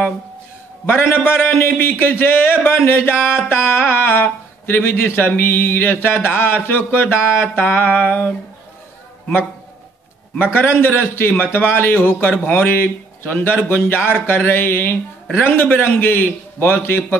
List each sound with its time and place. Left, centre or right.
0.8 s a man's voice: left
10.3 s a man's voice: left